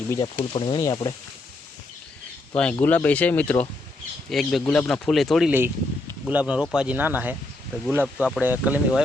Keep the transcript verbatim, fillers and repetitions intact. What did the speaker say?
બીજા ફૂલ પણ વીણીએ આપણે. તો અહીં ગુલાબ છે મિત્રો, એક બે ગુલાબના ફૂલે તોડી લઈ. ગુલાબના રોપા હજી નાના છે, તો ગુલાબ તો આપણે કલમી.